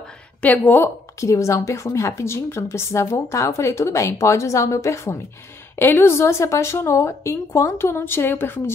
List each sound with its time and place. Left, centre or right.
0.4 s a woman's voice: left
1.2 s a woman's voice: left